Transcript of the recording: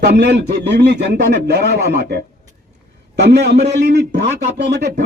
તમને દીવની જનતાને ડરાવવા માટે, તમને અમરેલીની ધાક આપવા માટે.